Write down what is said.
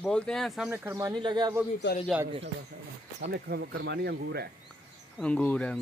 बोलते हैं सामने खरमानी लगा है, वो भी उतारे जाके। सामने खरमानी अंगूर है। अंगूर है।